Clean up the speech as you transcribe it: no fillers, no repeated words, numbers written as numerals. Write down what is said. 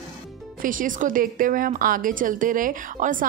fishes को देखते हुए हम आगे चलते रहे और